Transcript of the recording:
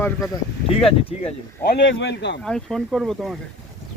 কথা। ঠিক আছে, ঠিক আছে, অলওয়েজ welcome. আমি ফোন করবো তোমাকে।